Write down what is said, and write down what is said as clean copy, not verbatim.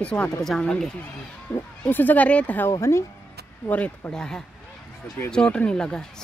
वहां तक जाएंगे। उस जगह रेत है वो, है नहीं, वो रेत पड़ा है, चोट नहीं लगा।